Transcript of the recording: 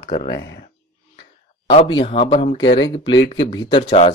कर रहे हैं। अब यहां पर हम कह रहे हैं कि प्लेट के भीतर चार्ज।